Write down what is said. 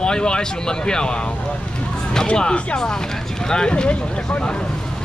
欢喜，我爱收门票啊，阿母啊，来。